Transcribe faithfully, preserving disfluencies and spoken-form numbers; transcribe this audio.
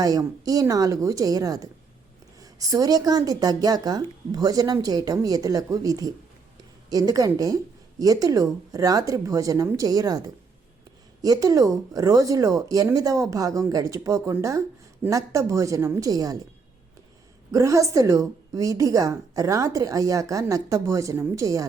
ఈ నాలుగు చేయరాదు. సూర్యకాంతి తగ్గాక భోజనం చేయటం యతులకు విధి. ఎందుకంటే యతులు రాత్రి భోజనం చేయరాదు. యతులు రోజులో ఎనిమిదవ భాగం గడిచిపోకుండా నక్త భోజనం చేయాలి. గృహస్థులు విధిగా రాత్రి అయ్యాక నక్త భోజనం చేయాలి.